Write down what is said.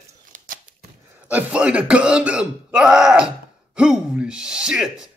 I find a condom! Ah! Holy shit!